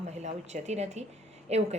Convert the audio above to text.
મહિલાઓ જતી નથી એવું.